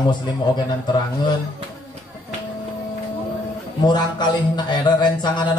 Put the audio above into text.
Muslim oge terangeun murang kalihna rencangan.